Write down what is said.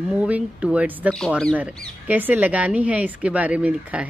Moving towards the corner, कैसे लगानी है इसके बारे में लिखा है।